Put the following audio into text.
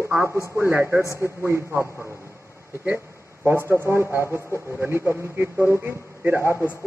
आप उसको लेटर्स के थ्रू इन्फॉर्म करोगे, ठीक है। First of all आप उसको ओरली कम्युनिकेट करोगे, फिर आप उसको।